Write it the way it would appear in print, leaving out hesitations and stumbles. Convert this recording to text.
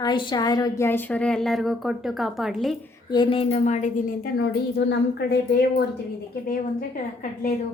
ಆಯುಷ್ಯ, ಆರೋಗ್ಯ, ಐಶ್ವರ್ಯ ಎಲ್ಲರಿಗೂ ಕೊಟ್ಟು ಕಾಪಾಡಲಿ. ಏನೇನು ಮಾಡಿದ್ದೀನಿ ಅಂತ ನೋಡಿ. ಇದು ನಮ್ಮ ಕಡೆ ಬೇವು ಅಂತೀವಿ ಇದಕ್ಕೆ. ಬೇವು ಅಂದರೆ ಕಡಲೆದು.